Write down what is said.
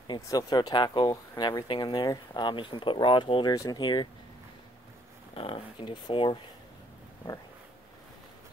You can still throw tackle and everything in there. You can put rod holders in here. You can do 4 or